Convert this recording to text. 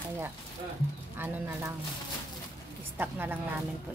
Kaya ano na lang, stock na lang namin po.